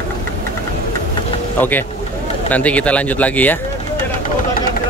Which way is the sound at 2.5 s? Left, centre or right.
Centre.